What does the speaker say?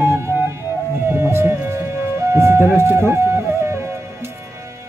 आज फरमाइश है। इसी तरह से तो।